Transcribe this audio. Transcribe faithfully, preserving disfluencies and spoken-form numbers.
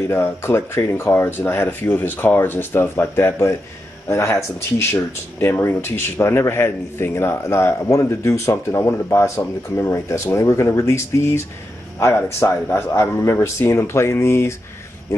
Uh, collect trading cards, and I had a few of his cards and stuff like that. But and I had some T-shirts, Dan Marino T-shirts, but I never had anything. And I and I wanted to do something. I wanted to buy something to commemorate that. So when they were gonna release these, I got excited. I, I remember seeing them playing these. You